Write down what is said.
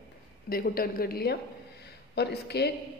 देखो टर्न कर लिया और इसके।